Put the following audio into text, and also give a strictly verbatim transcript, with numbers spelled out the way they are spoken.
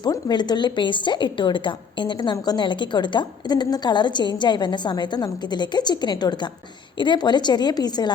Spoon വെളുത്തുള്ളി paste ഇട്ട് കൊടുക്കാം. എന്നിട്ട് നമുക്കൊന്ന് ഇളക്കി കൊടുക്കാം. ഇതിന്റെ ഒന്ന് കളർ ചേഞ്ച് ആയി വരുന്ന സമയത്ത് നമുക്കിതിലേക്ക് ചിക്കൻ ഇട്ട് കൊടുക്കാം. ഇതേപോലെ ചെറിയ പീസുകൾ.